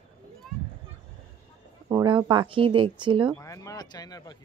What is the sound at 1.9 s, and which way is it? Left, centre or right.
Speech, centre.